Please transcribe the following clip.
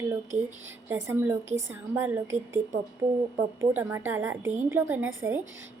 రసంలోకి, సాంబార్లోకి, పప్పు టమాటా అలా దేంట్లోకైనా సరే.